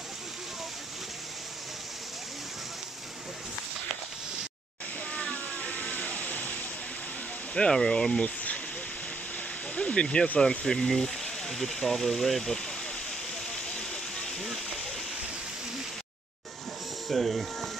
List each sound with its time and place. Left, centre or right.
5.1 s waterfall: left
7.5 s speech: left
9.8 s speech: left; by 12.5 s centre
13.7 s a sound: centre
14.4 s a sound: centre
17.1 s speech: centre